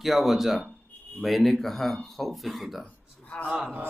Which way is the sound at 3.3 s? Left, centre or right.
Left.